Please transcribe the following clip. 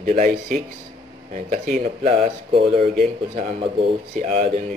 July 6, and Casino Plus Color Game kung saan mag-host si Alden.